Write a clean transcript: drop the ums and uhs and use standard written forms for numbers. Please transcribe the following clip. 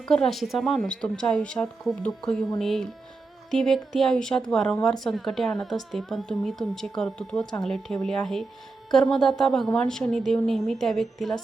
मकर राशीचा माणूस तुमच्या आयुष्यात खूप दुःख घेऊन येईल. ती व्यक्ती आयुष्यात वारंवार संकटे आणत असते, पण तुम्ही तुमचे कर्तृत्व चांगले ठेवले आहे. कर्मदाता भगवान शनिदेव नेहमी त्या व्यक्तीला.